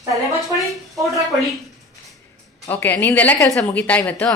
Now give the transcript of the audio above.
ತಲೆ ಬಾಚ್ಕೊಳ್ಳಿ, ಪೌಡ್ರ್ ಹಾಕೊಳ್ಳಿ. ಓಕೆ, ನಿಂದೆಲ್ಲ ಕೆಲಸ ಮುಗೀತಾ ಇವತ್ತು?